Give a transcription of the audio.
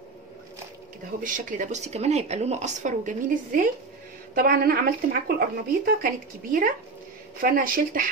كده اهو بالشكل ده. بصي كمان هيبقى لونه أصفر وجميل إزاي. طبعا أنا عملت معاكم القرنبيطه كانت كبيرة، فأنا شلت.